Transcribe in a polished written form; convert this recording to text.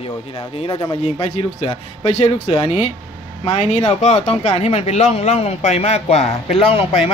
ดีโอที่แล้วทีนี้เราจะมายิงป้ายชื่อลูกเสือป้ายชื่อลูกเสือนี้ ไม้นี้เราก็ต้องการให้มันเป็นร่องร่องลงไปมากกว่า เป็นร่องลงไป